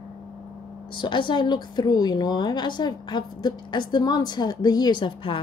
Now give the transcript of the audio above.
So as I look through, you know, as the months, the years have passed.